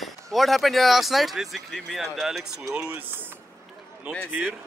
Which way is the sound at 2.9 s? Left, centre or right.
Right.